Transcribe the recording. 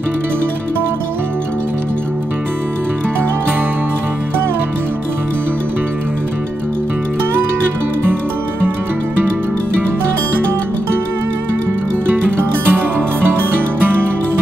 (no speech)